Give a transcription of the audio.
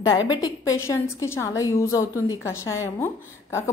Diabetic పేషెంట్స్కి చాలా use అవుతుంది ఈ కషాయము.